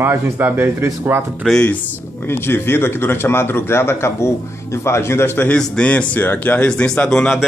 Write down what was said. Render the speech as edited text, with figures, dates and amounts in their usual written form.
Imagens da BR-343. O indivíduo aqui durante a madrugada acabou invadindo esta residência. Aqui é a residência da dona.